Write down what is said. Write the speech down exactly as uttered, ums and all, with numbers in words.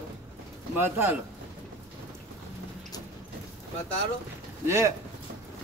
Matalo. Matalo? Yeah.